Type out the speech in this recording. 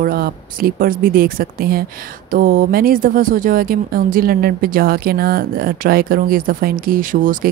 और आप स्लीपर्स भी देख सकते हैं। तो मैंने इस दफ़ा सोचा हुआ कि उनजी लंदन पे जाके ना ट्राई करूँगी इस दफ़ा इनकी शूज़ के।